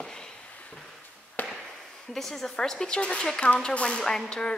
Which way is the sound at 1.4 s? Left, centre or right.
Left.